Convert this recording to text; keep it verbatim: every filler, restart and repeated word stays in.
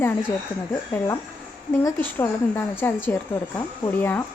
ഇതാണ് ചേർക്കുന്നത് വെള്ളം. നിങ്ങൾക്ക് ഇഷ്ടമുള്ളത് എന്താണെന്ന് വെച്ചാൽ അത് ചേർത്ത് കൊടുക്കാം. പൊടിയാ.